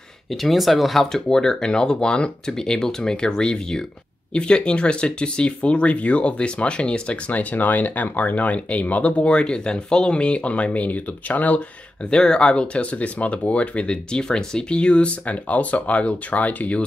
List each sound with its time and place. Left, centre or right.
0.3 s speech: centre; by 11.6 s left
12.1 s speech: centre